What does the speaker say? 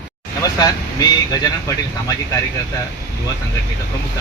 नमस्कार, मी गजानन पाटील, सामाजिक कार्यकर्ता, युवा संघटनेचा प्रमुख.